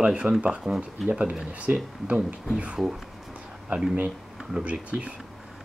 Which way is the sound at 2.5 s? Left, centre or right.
Right.